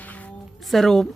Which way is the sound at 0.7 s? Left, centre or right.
Centre.